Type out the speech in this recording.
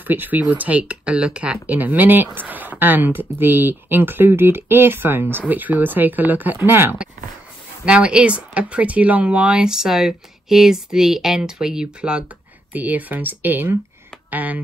Which we will take a look at in a minute, and the included earphones, which we will take a look at now. Now it is a pretty long wire, so here's the end where you plug the earphones in, and